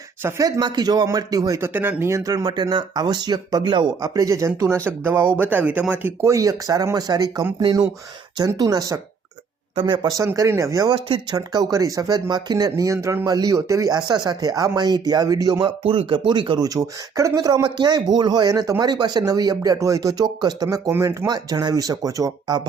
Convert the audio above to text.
સફેદ માખી જોવા મળતી હોય તો તેના નિયંત્રણ માટેના આવશ્યક પગલાઓ, આપણે જે જંતુનાશક દવાઓ બતાવી તેમાંથી કોઈ એક સારામાં સારી કંપનીનું જંતુનાશક તમે પસંદ કરીને વ્યવસ્થિત છંટકાવ કરી સફેદ માખીને નિયંત્રણમાં લ્યો તેવી આશા સાથે આ માહિતી આ વિડીયોમાં પૂરી પૂરી કરું છું. ખેડૂત મિત્રો, આમાં ક્યાંય ભૂલ હોય અને તમારી પાસે નવી અપડેટ હોય તો ચોક્કસ તમે કોમેન્ટમાં જણાવી શકો છો. આભાર.